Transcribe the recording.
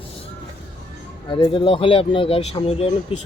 আর এটা লক হলে আপনার গাড়ির সামনে যাবে না, পিছনে।